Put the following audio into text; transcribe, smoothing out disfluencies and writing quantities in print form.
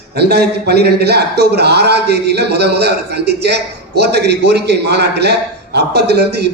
2012 October 6ஆம் தேதியில முத அவரை சந்திச்ச கோத்தகிரி கோரிக்கை மாநாட்டில். அப்பத்திலிருந்து.